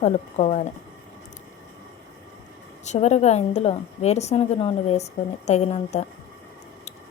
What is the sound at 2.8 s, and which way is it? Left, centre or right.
A woman's voice, left.